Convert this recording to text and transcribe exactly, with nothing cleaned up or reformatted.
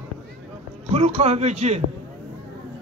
Kuru kahveci.